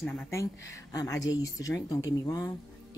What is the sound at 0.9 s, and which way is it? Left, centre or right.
Speech, left.